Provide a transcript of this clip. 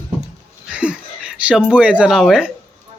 शंभू याचं नाव आहे.